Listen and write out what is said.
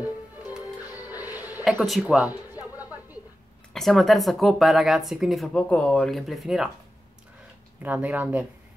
Eccoci qua. Siamo alla terza coppa, ragazzi, quindi fra poco il gameplay finirà. Grande, grande.